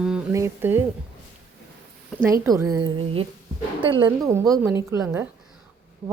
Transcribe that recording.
நேற்று நைட் ஒரு 8லேருந்து 9 மணிக்குள்ளங்க.